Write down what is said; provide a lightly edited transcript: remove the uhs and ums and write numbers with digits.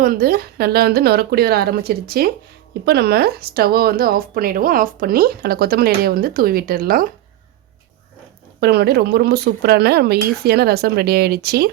வந்து நல்லா வந்து நுரக்கூடி வர ஆரம்பிச்சிருச்சு. இப்போ நம்ம ஸ்டவ்வை வந்து ஆஃப் பண்ணிவிடுவோம். ஆஃப் பண்ணி நல்லா கொத்தமல்லி இலையை வந்து தூவி விட்டுடலாம். இப்போ நம்மளுடைய ரொம்ப ரொம்ப சூப்பரான ரொம்ப ஈஸியான ரசம் ரெடி ஆகிடுச்சு.